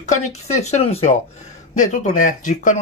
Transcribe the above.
家に帰省してるんですよ。で、ちょっとね、実家の